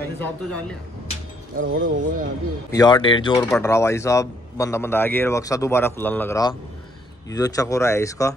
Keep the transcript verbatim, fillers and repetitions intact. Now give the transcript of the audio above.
साहब तो जान लिया यार, हो गए यहाँ भी। यार ढेर जोर पड़ रहा भाई साहब, बंदा बंदा गियर बक्सा दोबारा खुलने लग रहा। ये जो चकोरा है इसका।